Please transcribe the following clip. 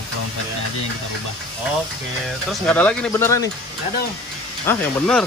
Front flapnya aja yang kita rubah. Oke, terus nggak ada lagi nih beneran nih? Nggak ada, Bang. Ah, yang bener?